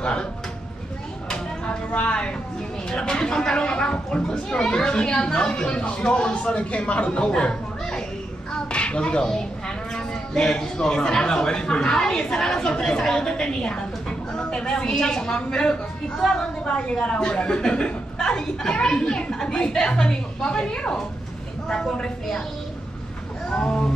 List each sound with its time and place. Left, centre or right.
0.0 s speech: centre
1.9 s speech: left
23.5 s speech: centre